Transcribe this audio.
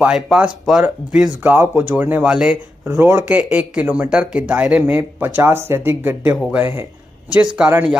Bypass पर 20 गांव को जोड़ने वाले रोड के 1 किलोमीटर के दायरे में 50 से अधिक गड्ढे हो गए हैं, जिस कारण।